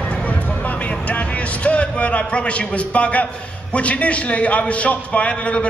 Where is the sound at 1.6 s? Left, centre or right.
Left.